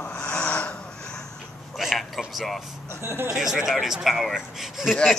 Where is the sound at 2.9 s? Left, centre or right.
Right.